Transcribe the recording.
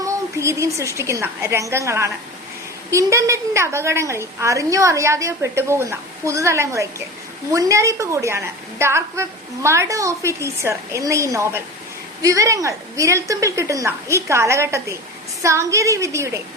ഭീതിയും സൃഷ്ടിക്കുന്ന രംഗങ്ങളാണ്. ഇന്റർനെറ്റിന്റെ അപകടങ്ങളിൽ അറിഞ്ഞോ അറിയാതെയോ പെട്ടുപോകുന്ന പുതുതലമുറയ്ക്ക് മുന്നറിയിപ്പ് കൂടിയാണ് Dark Web Murder of a Teacher എന്ന ഈ നോവൽ. വിവരങ്ങൾ വിരൽത്തുമ്പിൽ കിട്ടുന്ന ഈ കാലഘട്ടത്തിൽ സാങ്കേതിക വിദ്യയുടെ